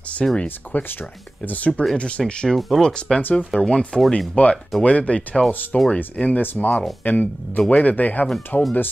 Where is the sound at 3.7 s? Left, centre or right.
Left.